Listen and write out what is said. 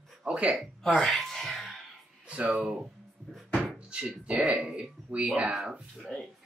Okay. All right. So today we have. Today.